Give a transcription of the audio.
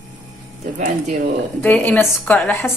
دابا نديرو دائما السكر على حسب.